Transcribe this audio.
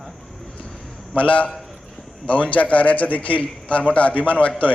मला भाऊंच्या कार्याचा देखील फार मोठा अभिमान वाटतोय.